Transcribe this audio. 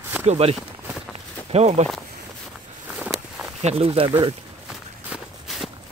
Let's go, buddy. Come on, boy. Can't lose that bird.